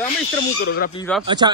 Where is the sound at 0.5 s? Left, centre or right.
Left.